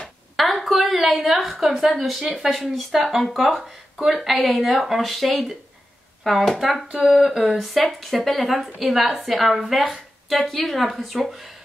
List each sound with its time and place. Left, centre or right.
0.4 s a woman's voice: centre
3.6 s a woman's voice: centre